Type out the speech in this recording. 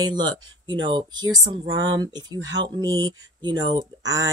Look, you know, here's some rum. If you help me, you know,